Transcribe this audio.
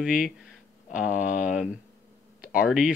Artie.